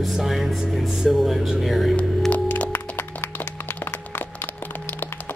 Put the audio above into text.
Science in Civil Engineering.